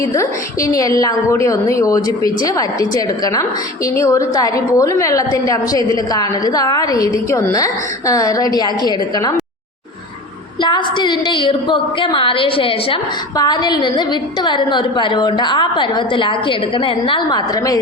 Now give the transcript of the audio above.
ഇത് ഇനി എല്ലാം കൂടി ഒന്ന് യോജിപ്പിച്ച് വറ്റിച്ചെടുക്കണം. ഇനി ഒരു തരി പോലും വെള്ളത്തിന്റെ അംശം ഇതിൽ കാണരുത്. ആ രീതിക്കൊന്ന് റെഡിയാക്കി എടുക്കണം. ലാസ്റ്റ് ഇതിന്റെ ഈർപ്പൊക്കെ മാറിയ ശേഷം പാനിൽ നിന്ന് വിട്ട് വരുന്ന ഒരു പരുവമുണ്ട്, ആ പരുവത്തിലാക്കി എടുക്കണം. എന്നാൽ മാത്രമേ